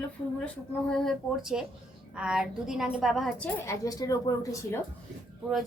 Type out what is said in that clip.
ফুলগুলো শুকনো হয়ে হয়ে পড়ছে। আর দুদিন আগে বাবা হচ্ছে অ্যাজবেস্টারের ওপরে উঠেছিল, পুরো।